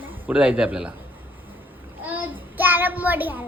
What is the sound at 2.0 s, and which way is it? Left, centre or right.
Child singing, centre.